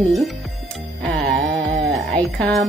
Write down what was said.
I come.